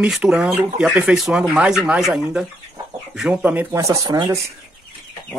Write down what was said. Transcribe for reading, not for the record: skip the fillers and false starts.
Misturando e aperfeiçoando mais e mais ainda, juntamente com essas frangas.